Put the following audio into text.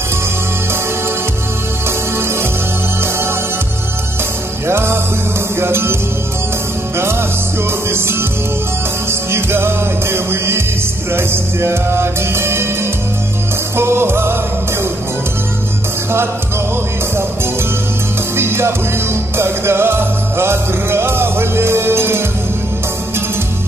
Я был готов на все без слов, снедаемый страстями. О, ангел мой, одной тобой я был тогда отравлен.